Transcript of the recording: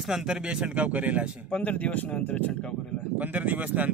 અંતરે બે છંટકાવ કરેલા છે. 15 દિવસના અંતરે છંટકાવ કરેલા. 15 દિવસના.